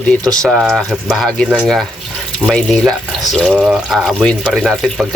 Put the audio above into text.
Dito sa bahagi ng Maynila. So aamuin pa rin natin pag